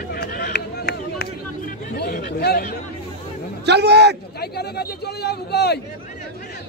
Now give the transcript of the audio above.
চল। স্ট্রাইকারের কাছে চলে যা বুকাই।